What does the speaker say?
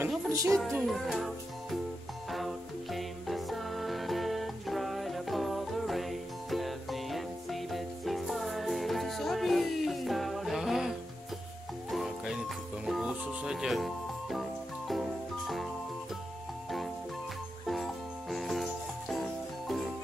Kenapa di situ? Out came the sun and dried up all the rain. And the itsy bitsy spider went up the spout again. Maka ini tukang gosok saja.